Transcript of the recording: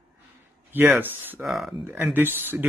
Yes, and this